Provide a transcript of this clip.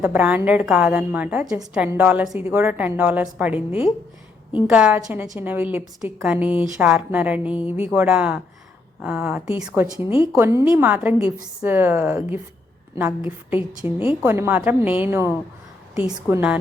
Branded కాదనమాట, just $10. ఇది కూడా $10 పడింది. ఇంకా చిన్న చిన్నవి లిప్స్టిక్ అని, షార్ప్నర్ అని ఇవి కూడా తీసుకొచ్చింది. కొన్ని మాత్రం నాకు గిఫ్ట్ ఇచ్చింది, కొన్ని మాత్రం నేను తీసుకున్నాను.